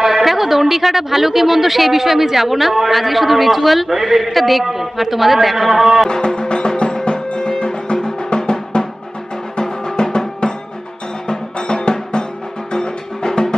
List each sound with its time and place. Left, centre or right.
0.0 s speech: centre
6.0 s music: left